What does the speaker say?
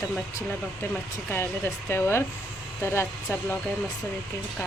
तर मच्छीला बघते, मच्छी काय आले रस्त्यावर. तर आजचा ब्लॉग आहे मस्तपैकी.